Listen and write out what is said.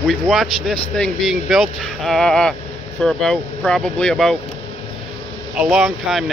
We've watched this thing being built for probably about a long time now.